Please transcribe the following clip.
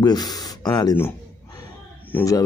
Brèf, ann ale non. Nou jwe.